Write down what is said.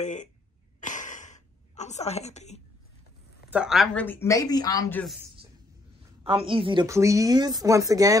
I'm so happy. So I really, maybe I'm easy to please once again.